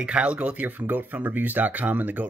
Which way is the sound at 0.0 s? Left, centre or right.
Centre.